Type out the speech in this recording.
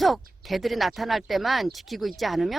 개들이 나타날 때만 지키고 있지 않으면.